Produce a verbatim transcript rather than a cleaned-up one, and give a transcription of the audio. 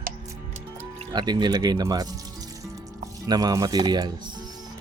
Ating nilagay na mat na mga materials.